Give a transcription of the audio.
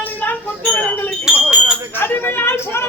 தான் கொட்டுவன் எங்களுக்கு அடிமையாய் போன.